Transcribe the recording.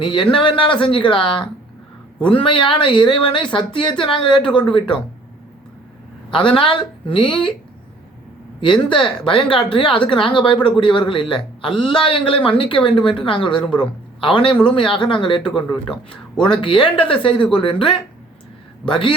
நீ என்ன வேணாலும் செஞ்சுக்கடா, உண்மையான இறைவனை சத்தியத்தை நாங்கள் ஏற்றுக்கொண்டு விட்டோம். அதனால் நீ எந்த பயங்காற்றியோ அதுக்கு நாங்கள் பயப்படக்கூடியவர்கள் இல்லை. அல்லாஹ் எங்களை மன்னிக்க வேண்டும் என்று நாங்கள் விரும்புகிறோம். அவனை முழுமையாக நாங்கள் ஏற்றுக்கொண்டு விட்டோம். உனக்கு ஏண்டதை செய்து கொள் என்று.